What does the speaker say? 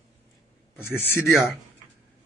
Parce que Sidya.